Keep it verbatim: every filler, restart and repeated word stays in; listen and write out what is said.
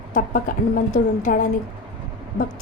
తప్పక హనుమంతుడు ఉంటాడని భక్తులు.